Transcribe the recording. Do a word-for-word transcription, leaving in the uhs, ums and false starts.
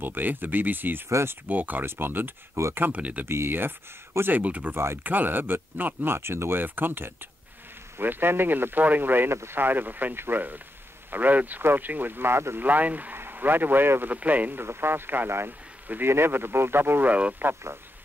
Appleby, the B B C's first war correspondent, who accompanied the B E F, was able to provide colour, but not much in the way of content. We're standing in the pouring rain at the side of a French road, a road squelching with mud and lined right away over the plain to the far skyline with the inevitable double row of poplars.